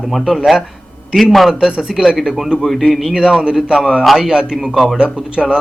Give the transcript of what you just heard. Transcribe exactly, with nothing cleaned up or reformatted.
அது மட்டும் இல்ல, தீர்மானத்தை சசிகலா கிட்ட கொண்டு போயிட்டு நீங்க தான் வந்துட்டு த அஇஅதிமுகவோட பொதுச்செயலாளர்.